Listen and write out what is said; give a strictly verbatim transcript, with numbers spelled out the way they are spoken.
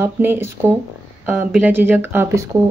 आपने इसको बिला झिझक आप इसको।